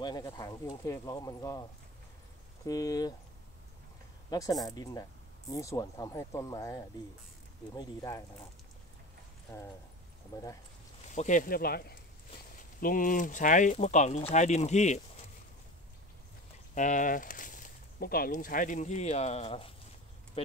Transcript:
ไว้ในกระถางที่กรุงเทพแล้วมันก็ คือ ลักษณะดินน่ะมีส่วนทำให้ต้นไม้ดีหรือไม่ดีได้นะครับ ทำไม่ได้ โอเคเรียบร้อย ลุงใช้เมื่อก่อนลุงใช้ดินที่ เมื่อก่อนลุงใช้ดินที่